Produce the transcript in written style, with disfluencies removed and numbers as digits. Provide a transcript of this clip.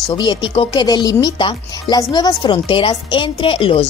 Soviético que delimita las nuevas fronteras entre los